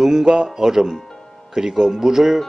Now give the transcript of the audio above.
눈과 얼음 그리고 물을